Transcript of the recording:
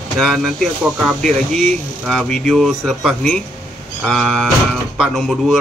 Dan nanti aku akan update lagi video selepas ni, part nombor 2.